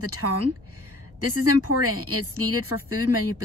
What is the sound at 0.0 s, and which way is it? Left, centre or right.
Speech, right.